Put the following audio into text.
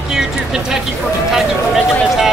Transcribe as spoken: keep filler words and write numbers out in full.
Thank you to Kentucky for Kentucky for making this happen.